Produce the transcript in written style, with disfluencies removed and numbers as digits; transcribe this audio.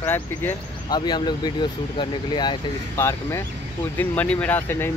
Subscribe कीजिए। अभी हम लोग वीडियो शूट करने के लिए आए थे इस पार्क में। उस दिन मनी मेराज से नहीं।